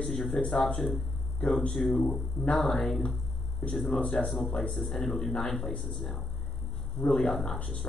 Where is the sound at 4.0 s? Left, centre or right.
Left.